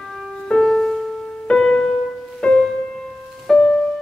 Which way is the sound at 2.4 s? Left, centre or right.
Left.